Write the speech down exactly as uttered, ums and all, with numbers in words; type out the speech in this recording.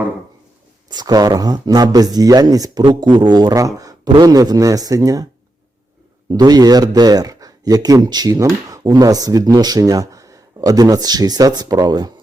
Скарга на бездіяльність прокурора про невнесення до Є Р Д Р. Яким чином у нас відношення одинадцять шістдесят справи?